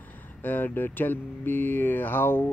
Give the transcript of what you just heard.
and tell me how